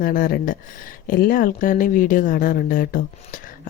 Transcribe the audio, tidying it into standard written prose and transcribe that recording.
കാണാറുണ്ട്. എല്ലാ ആൾക്കാരുടെയും വീഡിയോ കാണാറുണ്ട് കേട്ടോ.